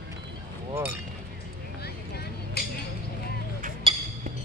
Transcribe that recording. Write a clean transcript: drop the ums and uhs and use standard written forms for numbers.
Wa.